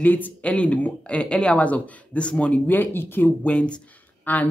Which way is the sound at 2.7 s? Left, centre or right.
Left.